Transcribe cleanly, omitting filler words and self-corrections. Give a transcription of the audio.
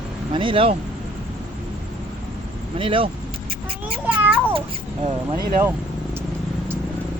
มานี่เร็ว มานี่เร็ว มานี่เร็ว เออ มานี่เร็ว